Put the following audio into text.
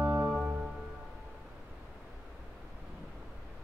(no speech)